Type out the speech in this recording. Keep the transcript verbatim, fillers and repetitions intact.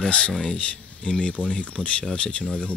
Ações. E-mail paulo henrique ponto chaves sete nove.